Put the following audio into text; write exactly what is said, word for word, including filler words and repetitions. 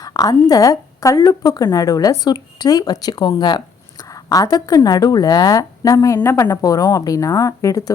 அந்த கல்லுப்புக்கு நடுவில் சுற்றி வச்சுக்கோங்க. அதுக்கு நடுவில் நம்ம என்ன பண்ண போகிறோம் அப்படின்னா, எடுத்து.